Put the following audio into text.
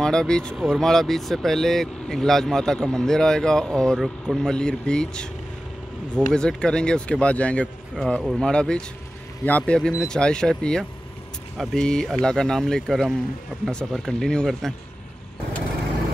ओरमाड़ा बीच। ओरमाड़ा बीच से पहले हिंगलाज माता का मंदिर आएगा और कुंडमलीर बीच वो विज़िट करेंगे, उसके बाद जाएंगे ओरमाड़ा बीच। यहाँ पे अभी हमने चाय शाय पी है, अभी अल्लाह का नाम लेकर हम अपना सफ़र कंटिन्यू करते हैं।